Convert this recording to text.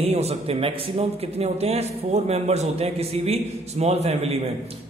नहीं हो सकते। मैक्सिमम कितने होते हैं? 4 मेंबर्स होते हैं किसी भी स्मॉल फैमिली में।